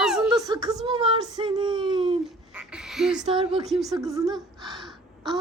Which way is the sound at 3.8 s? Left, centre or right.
Centre.